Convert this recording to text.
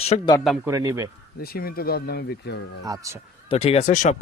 দর্শক দরদাম করে নিবে। সীমিত দরদামে বিক্রি হবে ভাই। আচ্ছা, তো ঠিক আছে সব।